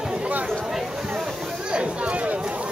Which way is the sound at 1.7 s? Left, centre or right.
Right.